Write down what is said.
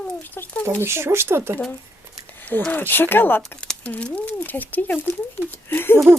Что ж там еще что-то? Да. Ох, ты. Шоколадка. Сейчас я буду есть.